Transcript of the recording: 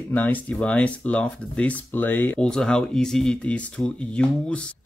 Nice device, love the display, also how easy it is to use.